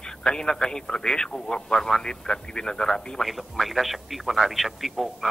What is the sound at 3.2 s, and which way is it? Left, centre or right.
A man's voice, centre.